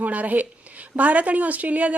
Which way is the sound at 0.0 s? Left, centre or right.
Right.